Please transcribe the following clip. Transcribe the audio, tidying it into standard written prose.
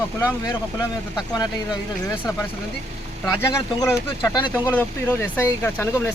కులం వేరొక కులం తక్కువ అన్నట్లు ఈరోజు వ్యవస్థ పరిస్థితి ఉంది. రాజ్యాంగాన్ని తొంగలు దొక్కుతూ, చట్టాన్ని తొంగలు దొక్కుతూ ఈరోజు ఎస్ఐ ఇక్కడ చనుగం.